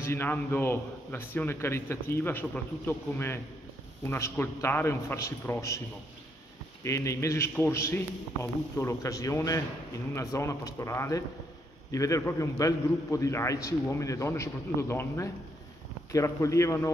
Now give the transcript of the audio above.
Immaginando l'azione caritativa soprattutto come un ascoltare, un farsi prossimo. E nei mesi scorsi ho avuto l'occasione in una zona pastorale di vedere proprio un bel gruppo di laici, uomini e donne, soprattutto donne, che raccoglievano.